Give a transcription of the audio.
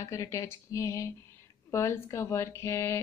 कर अटैच किए हैं। पर्ल्स का वर्क है।